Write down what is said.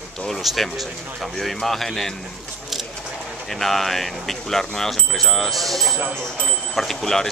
En todos los temas, en cambio de imagen, en vincular nuevas empresas particulares.